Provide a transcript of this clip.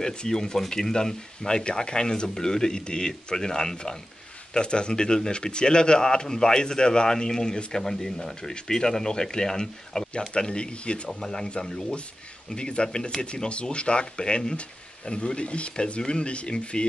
Erziehung von Kindern mal gar keine so blöde Idee für den Anfang. Dass das ein bisschen eine speziellere Art und Weise der Wahrnehmung ist, kann man denen dann natürlich später dann noch erklären. Aber ja, dann lege ich hier jetzt auch mal langsam los. Und wie gesagt, wenn das jetzt hier noch so stark brennt, dann würde ich persönlich empfehlen,